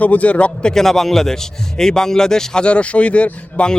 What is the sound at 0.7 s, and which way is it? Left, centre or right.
A man's voice, centre.